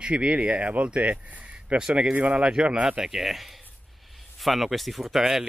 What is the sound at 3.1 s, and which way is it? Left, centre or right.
Speech, centre.